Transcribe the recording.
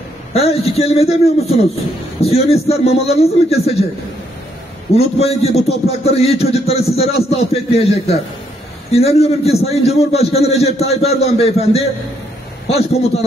He, iki kelime demiyor musunuz? Siyonistler mamalarınızı mı kesecek? Unutmayın ki bu toprakları iyi çocukları sizlere asla affetmeyecekler. İnanıyorum ki Sayın Cumhurbaşkanı Recep Tayyip Erdoğan Beyefendi, Başkomutan